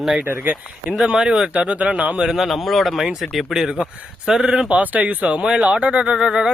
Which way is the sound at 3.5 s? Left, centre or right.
Centre.